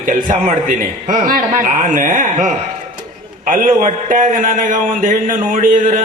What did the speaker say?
ಕೆಲಸ ಮಾಡ್ತೀನಿ. ಮಾಡು ಮಾಡು. ನಾನು ಅಲ್ಲಿ ಒಟ್ಟಾಗ ನನಗ ಒಂದ್ ಹೆಣ್ಣು ನೋಡಿದ್ರ.